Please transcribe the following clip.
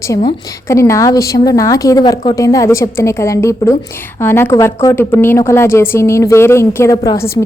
కానీ నా విషయంలో నాకు ఏది వర్కౌట్ అయిందో అది చెప్తేనే కదండి. ఇప్పుడు నాకు వర్కౌట్ ఇప్పుడు నేను ఒకలా చేసి నేను వేరే ఇంకేదో ప్రాసెస్.